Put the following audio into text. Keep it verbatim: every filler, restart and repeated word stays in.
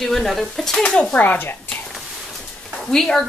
Do another potato project. We are